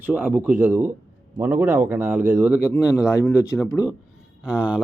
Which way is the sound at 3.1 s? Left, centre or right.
Centre.